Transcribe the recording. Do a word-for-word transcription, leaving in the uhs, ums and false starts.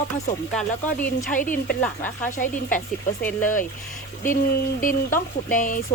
ผสมกันแล้วก็ดินใช้ดินเป็นหลักนะคะ ใช้ดิน แปดสิบเปอร์เซ็นต์เลย ดินดินต้องขุดใน